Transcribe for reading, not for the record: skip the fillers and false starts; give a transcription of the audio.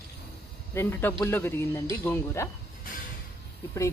2 టబ్బుల్లో పెరిగిందండి గోంగూర. ఇప్పుడు ఈ